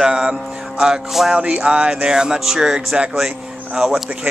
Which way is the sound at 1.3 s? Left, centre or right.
Right.